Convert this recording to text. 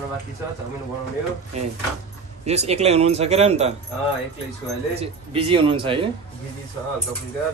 बाँकी छ, चाउमिन बनाउने हो। ए, यस एक्लै हुनुहुन्छ के र नि त? एक्लै छु अहिले। बिजी हुनुहुन्छ है? बिजी छ हल्का फुल्का।